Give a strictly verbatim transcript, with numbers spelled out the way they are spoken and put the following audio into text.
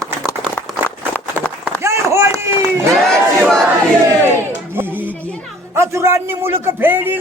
जय भवानी. असुरांनी मुलक फेडी.